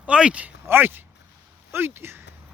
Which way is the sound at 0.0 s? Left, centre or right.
Centre.